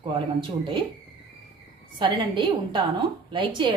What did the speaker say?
మంచిగా ఉంటాయి. సరేనండి, ఉంటాను. లైక్ చేయండి.